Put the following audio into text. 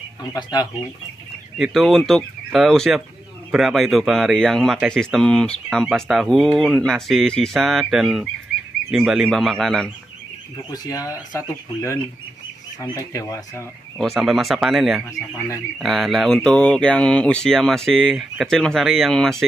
Ampas tahu. Itu untuk usia berapa itu Bang Ari yang pakai sistem ampas tahu, nasi sisa, dan limbah-limbah makanan? Untuk usia 1 bulan sampai dewasa. Oh, sampai masa panen ya? Masa panen. Nah, untuk yang usia masih kecil Mas Ari, yang masih